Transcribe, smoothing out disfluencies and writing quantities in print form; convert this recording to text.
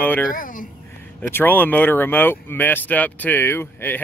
The trolling motor remote messed up too. It